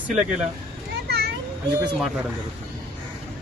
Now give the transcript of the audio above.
ఎస్సీలకేలా అని చెప్పేసి మాట్లాడడం జరుగుతుంది.